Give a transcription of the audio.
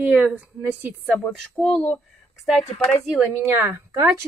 Носить с собой в школу. Кстати, поразило меня качество.